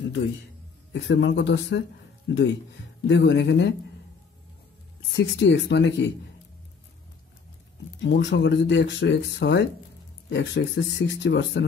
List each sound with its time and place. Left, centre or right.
0.9 s speech: left
5.1 s speech: left
8.0 s speech: left